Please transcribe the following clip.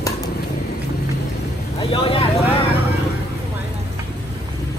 Vô nha.